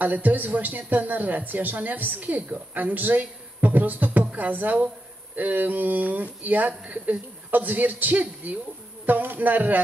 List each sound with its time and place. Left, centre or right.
0.0 s speech: right